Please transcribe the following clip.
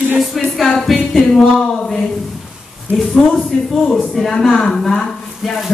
Le sue scarpette nuove. E forse, forse la mamma le avrà.